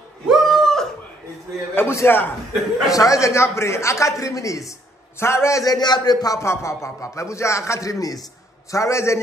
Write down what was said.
Woo! Abusua, Suarez ani abere, aka 3 minutes. Suarez ani abere papapapapa. Abusua, aka 3 minutes. Suarez ani.